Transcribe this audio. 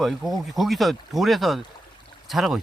거기서 돌에서 자라고.